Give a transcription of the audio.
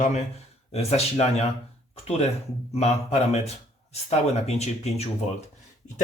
Zasilania, które ma parametr stałe napięcie 5 V.